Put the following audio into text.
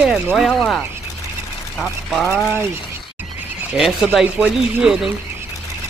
Olha lá. Rapaz. Essa daí foi ligeira, hein?